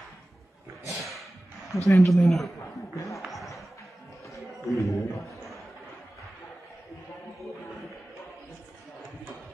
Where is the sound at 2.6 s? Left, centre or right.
Left.